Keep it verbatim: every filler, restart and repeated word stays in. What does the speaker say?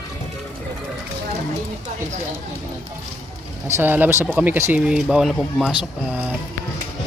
Nasa labas na po kami kasi bawal na po pumasok at.